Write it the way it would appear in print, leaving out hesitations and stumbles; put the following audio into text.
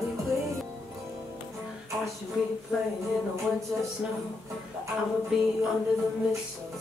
I should be playing in the winter snow, but I'ma be under the mistletoe.